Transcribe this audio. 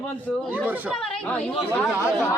ಬಂತು. ಈ ವರ್ಷ. ಈ ವರ್ಷ.